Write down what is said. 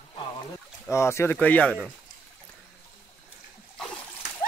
Oh, siyot ekko iye agede.